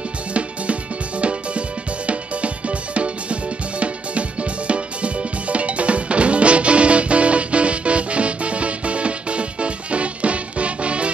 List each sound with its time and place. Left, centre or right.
0.3 s music: right